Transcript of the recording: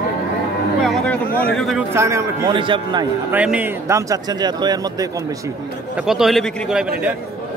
আমাদের কাছে মন হিসাব নাই, আপনারা এমনি দাম চাচ্ছেন যে এত, এর মধ্যে কম বেশি। তা কত হলে বিক্রি করাইবেন এটা?